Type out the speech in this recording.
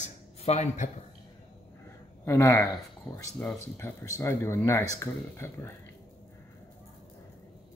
Fine pepper. And I, of course, love some pepper, so I do a nice coat of the pepper.